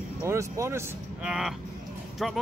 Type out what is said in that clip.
Bonus, bonus. Drop.